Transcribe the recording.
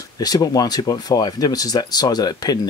There's 2.1, 2.5. The difference is that size of that pin.